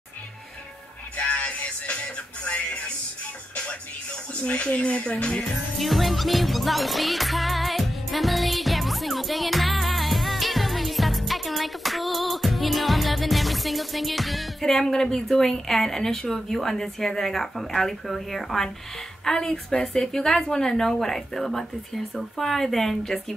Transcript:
Making it, but You and me will always be tight. Family every single day and night. Even when you stop acting like a fool, you know I'm loving every single thing you do. Today I'm going to be doing an initial review on this hair that I got from Alipearl Hair on AliExpress. So if you guys want to know what I feel about this hair so far, then just keep